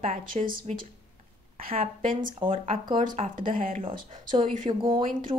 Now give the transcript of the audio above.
Patches which happens or occurs after the hair loss. So if you're going through